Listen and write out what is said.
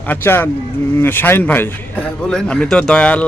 আচ্ছা শাহিন ভাই, হ্যাঁ বলেন। আমি তো দয়াল।